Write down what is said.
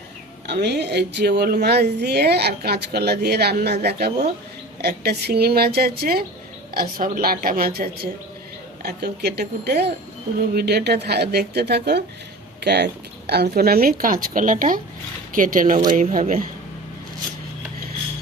আমি এই জিওল মাছ দিয়ে আর কাঁচকলা দিয়ে রান্না দেখাবো। একটা শিঙি মাছ আছে আর সব লাটা মাছ আছে। এখন কেটে কুটে পুরো ভিডিওটা দেখতে থাকো। এখন আমি কাঁচকলাটা কেটে নেবো এইভাবে।